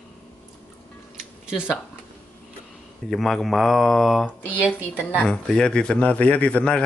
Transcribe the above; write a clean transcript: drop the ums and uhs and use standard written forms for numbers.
စုစီ ယမၤကမၣ်အီၤ သယဲၢ်သံသနၢ်, သယဲၢ်သံသနၢ်, သယဲၢ်သံသနၢ်.